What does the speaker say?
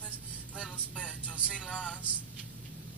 De los pechos y las.